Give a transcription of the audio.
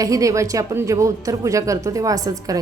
देवाची आपण जेव्हा उत्तर पूजा करतो तेव्हा असंच करायचं.